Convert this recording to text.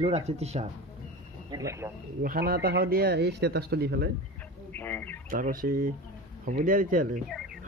ৰাতি T shirt খানা এটা খাওঁ দিয়া, এই ষ্টেটাছটো দি পেলাই। তাৰ কৈছে হ'ব দিয়া তেতিয়াহ'লে।